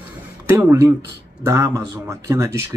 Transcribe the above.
Tem um link da Amazon aqui na descrição.